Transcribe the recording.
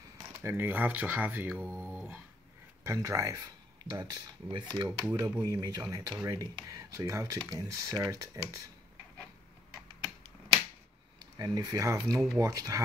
And you have to have your pen drive that with your bootable image on it already. So you have to insert it. And if you have not watched